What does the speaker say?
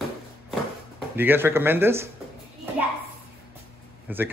Do you guys recommend this? Yes. Is it